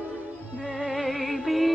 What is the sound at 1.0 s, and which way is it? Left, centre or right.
Music, centre.